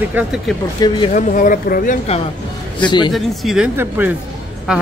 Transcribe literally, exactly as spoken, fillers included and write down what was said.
Explicaste que por qué viajamos ahora por Avianca, ¿va? Después Sí. del incidente, pues.